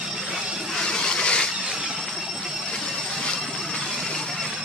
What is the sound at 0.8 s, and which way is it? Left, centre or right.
Vehicle, left.